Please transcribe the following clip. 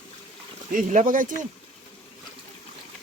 हे हिला बघायचे.